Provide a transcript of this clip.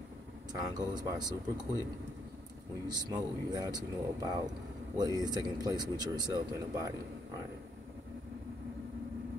Time goes by super quick. When you smoke, you have to know about what is taking place with yourself in the body, right?